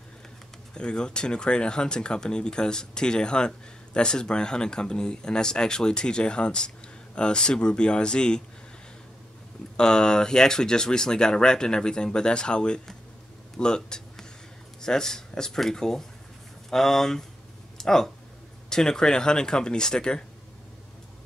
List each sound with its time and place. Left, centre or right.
0.7 s speech: centre
9.8 s speech: centre